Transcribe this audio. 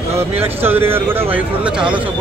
మీనాక్షి చౌదరి గారు కూడా వైఫ్ రోల్లో చాలా సపోర్ట్.